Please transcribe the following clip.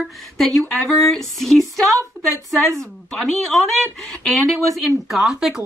that you ever see stuff that says bunny on it, and it was in Gothic.